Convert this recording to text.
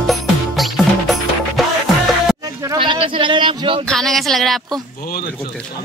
खाना कैसा लग रहा है आपको? खाना कैसा लग रहा है आपको? बहुत अच्छा।